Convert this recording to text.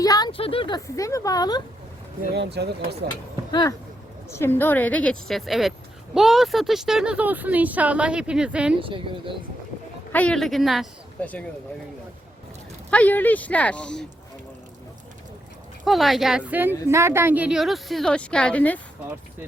Yan çadır da size mi bağlı? Yan çadır Arslan. Heh. Şimdi oraya da geçeceğiz. Evet. Bol satışlarınız olsun inşallah hepinizin. Teşekkür ederiz. Hayırlı günler. Teşekkür ederim. Hayırlı günler. Hayırlı işler. Kolay gelsin. Nereden geliyoruz? Siz hoş geldiniz. Kars.